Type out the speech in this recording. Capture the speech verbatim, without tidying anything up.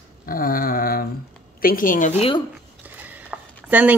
Um, thinking of you. Sending.